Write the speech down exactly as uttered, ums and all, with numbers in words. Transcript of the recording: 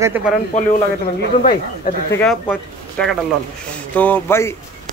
লাগাইতে পারেন, পলিও লাগাইতে পারেন। লিটন ভাই, এদের থেকে টাকাটা লন। তো ভাই।